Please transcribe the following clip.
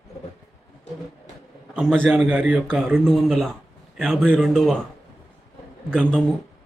అమ్మజాన్ గారి యొక్క 252వ గంధము.